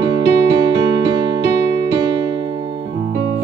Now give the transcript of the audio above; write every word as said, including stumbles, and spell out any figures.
(no speech)